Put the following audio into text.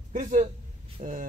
그래서.